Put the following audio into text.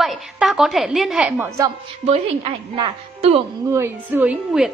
Vậy ta có thể liên hệ mở rộng với hình ảnh là tưởng người dưới nguyệt.